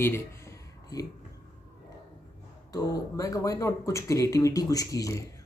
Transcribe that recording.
है, ठीक है। तो मैं कहा why not कुछ क्रिएटिविटी कुछ की जाए।